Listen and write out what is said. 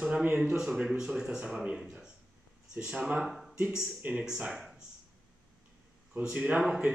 Razonamiento sobre el uso de estas herramientas. Se llama TICs en Exactas. Consideramos que